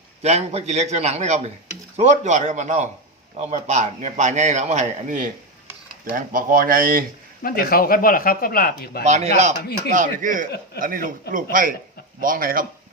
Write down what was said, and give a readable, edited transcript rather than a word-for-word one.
แกงผักขี้เหล็กใส่หนังนี่ครับนี่สุดยอดครับมันเนาะ เอาไปป่าเนี่ย ป่าใหญ่แล้วมาให้ อันนี้แกงปลาค่อใหญ่ มันจะเข้ากันบ่ล่ะครับกับลาบอีกบาด บาดนี้ลาบ ลาบนี่คือ อันนี้ลูกไผ่บองให้ครับ